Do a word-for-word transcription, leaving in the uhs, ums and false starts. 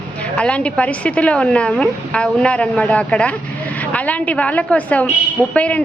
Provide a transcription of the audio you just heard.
అలాంటి పరిస్థితిలో ఉన్నాము ఉన్నారనమాట అక్కడ. అలాంటి వాళ్ళ కోసం ముప్పై రెండు.